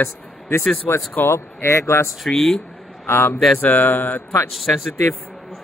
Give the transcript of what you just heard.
This is what's called Airglass 3. There's a touch sensitive